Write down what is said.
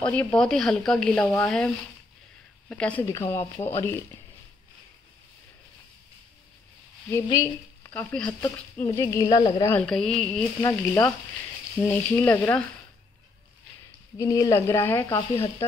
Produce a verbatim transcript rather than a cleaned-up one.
और ये बहुत ही हल्का गीला हुआ है, मैं कैसे दिखाऊं आपको। और ये ये भी काफ़ी हद तक मुझे गीला लग रहा है, हल्का ही, ये इतना गीला नहीं लग रहा, लेकिन ये लग रहा है काफ़ी हद तक।